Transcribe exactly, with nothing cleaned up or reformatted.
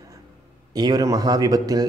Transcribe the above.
ഈ ഒരു മഹാവിപത്തിൽ.